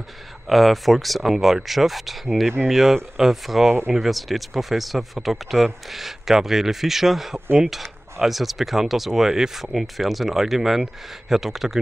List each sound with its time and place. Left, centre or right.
0.5 s speech: centre